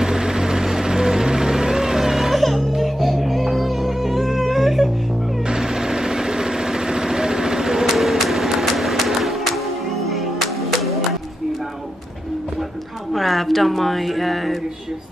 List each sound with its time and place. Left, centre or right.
0.0 s vehicle: right
2.3 s music: centre
4.5 s a sound: centre
5.5 s sewing machine: right
7.9 s vehicle: centre
8.6 s music: centre
10.6 s music: centre
13.1 s a sound: centre